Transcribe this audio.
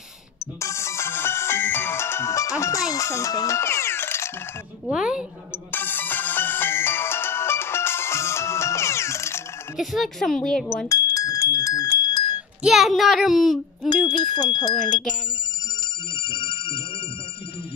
I'm playing something. What? This is like some weird one. Yeah, another movies from Poland again.